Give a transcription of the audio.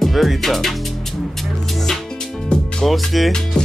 Very tough. Ghosty.